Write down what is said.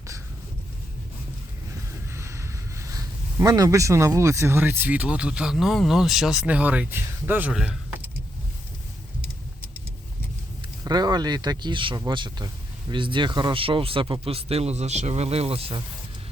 У мене обычно на вулиці горить світло тут, а ну воно зараз не горить. Да, Жуля? Реалії такі, що, бачите, везде хорошо, все попустило, зашевелилося.